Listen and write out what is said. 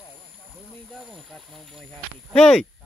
Domingo dá bom pra tomar um banho já aqui. Ei!